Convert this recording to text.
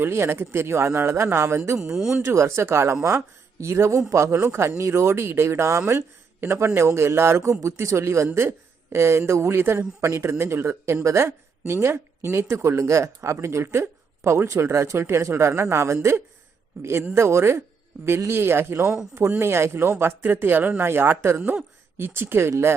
சொல்லி எனக்கு தெரியும். அதனால தான் நான் வந்து 3 வருஷ காலமாக இரவும் பகலும் கண்ணீரோடு இடைவிடாமல் என்ன பண்ணேன், உங்கள் எல்லாருக்கும் புத்தி சொல்லி வந்து இந்த ஊழியத்தை பண்ணிட்டு இருந்தேன்னு சொல்கிற என்பதை நீங்கள் நினைத்து கொள்ளுங்க அப்படின்னு சொல்லிட்டு பவுல் சொல்கிறார். சொல்லிட்டு என்ன சொல்கிறாருன்னா, நான் வந்து எந்த ஒரு வெள்ளியை ஆகிலும் பொன்னை ஆகிலும் வஸ்திரத்தையாலும் நான் யார்கிட்ட இருந்தும் இச்சிக்கவில்லை.